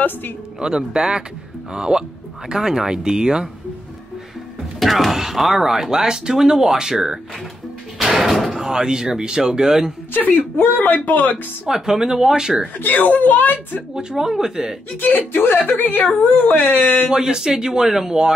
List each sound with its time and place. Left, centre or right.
0.6 s speech: centre
4.7 s speech: centre
8.0 s door: centre
8.6 s speech: centre
10.1 s speech: left
11.6 s speech: centre
12.7 s speech: left
13.9 s speech: centre
15.0 s speech: left
17.1 s speech: centre